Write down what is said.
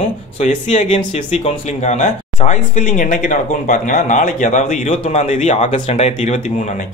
So SC against SC கவுன்சிலிங்கான choice filling என்னைக்கு நடக்கும்னு பார்த்தீங்கன்னா நாளைக்கு, அதாவது 21ஆம் தேதி ஆகஸ்ட் 2023 அன்னைக்கு.